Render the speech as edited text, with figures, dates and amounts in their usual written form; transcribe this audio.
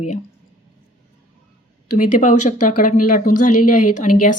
तुम्ही इथे पाहू शकता कडाकणी लाटून झालेले आहेत आणि गॅस.